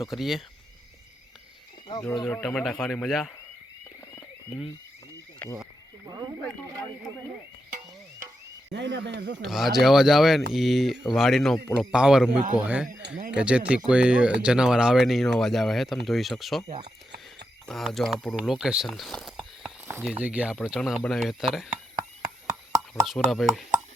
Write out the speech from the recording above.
કરીએ જોડે જોડે ટમેટા ખાવાની મજા. તો આ જે અવાજ આવે ને એ વાડીનો પેલો પાવર મૂક્યો હે કે જેથી કોઈ જનાવર આવે નહીં, એનો અવાજ આવે છે, તમે જોઈ શકશો. આ જો આપણું લોકેશન, જે જગ્યાએ આપણે ચણા બનાવીએ અત્યારે, આપણે સુરાભાઈ.